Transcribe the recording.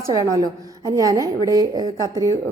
വേണമല്ലോ. അത് ഞാൻ ഇവിടെ കത്രി.